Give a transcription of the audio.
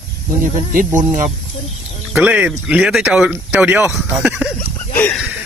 มื้อนี้เพิ่นติดบุญครับ ก็เลยเหลือแต่เจ้าเดียว ครับ